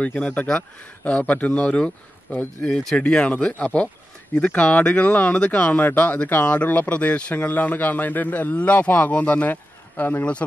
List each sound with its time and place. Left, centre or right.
0.0 s speech: centre